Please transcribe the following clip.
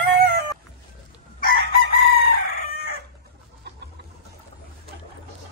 (no speech)